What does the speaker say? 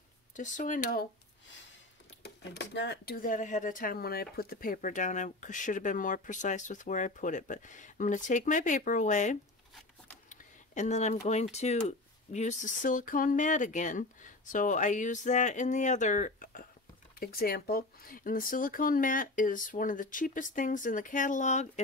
Just so I know, I did not do that ahead of time when I put the paper down. I should have been more precise with where I put it, but I'm going to take my paper away, and then I'm going to use the silicone mat again. So I used that in the other example, and the silicone mat is one of the cheapest things in the catalog.